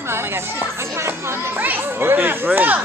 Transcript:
Oh my gosh. Okay, great.